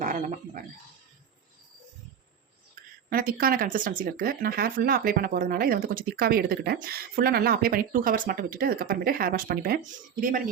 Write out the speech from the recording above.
தாராளமாக. பாருங்க, நல்லா திக்கான கன்சிஸ்டன்சியில் இருக்குது. நான் ஹேர் ஃபுல்லாக அப்ளை பண்ண போகிறதுனால இதை வந்து கொஞ்சம் திக்காகவே எடுத்துக்கிட்டேன். ஃபுல்லாக நல்லா அப்ளை பண்ணி 2 ஹவர்ஸ் மட்டும் விட்டுட்டு அதுக்கப்புறமேட்டு ஹேர் வாஷ் பண்ணிப்பேன். இதே மாதிரி.